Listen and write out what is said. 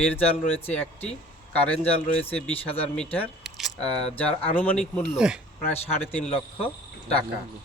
বেড়জাল রয়েছে একটি, কারেন্ট জাল রয়েছে 20,000 মিটার, যার আনুমানিক মূল্য প্রায় 3.5 লক্ষ টাকা।